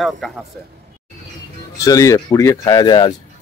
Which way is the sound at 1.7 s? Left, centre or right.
Centre.